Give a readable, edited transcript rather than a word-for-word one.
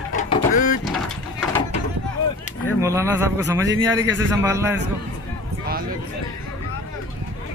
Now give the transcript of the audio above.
ये मौलाना साहब को समझ ही नहीं आ रही कैसे संभालना है इसको।